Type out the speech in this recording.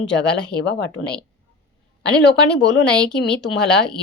जगाला हेवा वाटू नये आणि लोकांनी बोलू नये की मी तुम्हाला.